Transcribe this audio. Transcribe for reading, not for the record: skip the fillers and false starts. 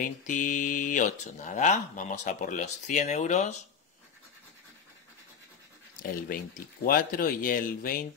28, nada. Vamos a por los 100 euros. El 24 y el 20.